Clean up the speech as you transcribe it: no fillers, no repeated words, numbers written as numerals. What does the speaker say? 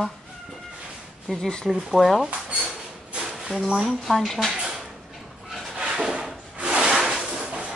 Did you sleep well? Good morning, Pancho.